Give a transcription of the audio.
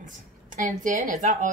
And then, as I